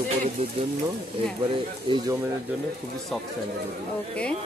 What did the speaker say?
উপরের জন্য একবারে এই জমিনের জন্য খুবই সফট স্যান্ডেল। ওকে।